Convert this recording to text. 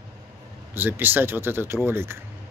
Записать вот этот ролик.